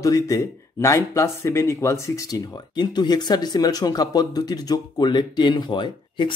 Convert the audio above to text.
পদ্ধতিতে 9 + 7 = 16 হয়, কিন্তু হেক্সাডেসিমেল সংখ্যা পদ্ধতির যোগ করলে 10 হয়।